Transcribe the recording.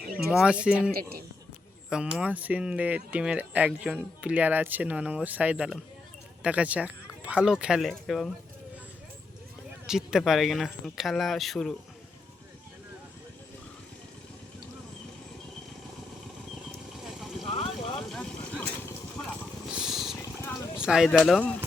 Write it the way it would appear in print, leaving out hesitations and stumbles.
মহসিন এবং মহসিনের টিমের একজন প্লেয়ার আছে 9 নম্বর সাইদ আলম। দেখা যাক ভালো খেলে এবং জিততে পারে কিনা। খেলা শুরু। সাইদ আলম।